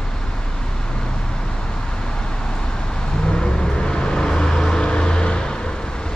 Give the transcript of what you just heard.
(no speech)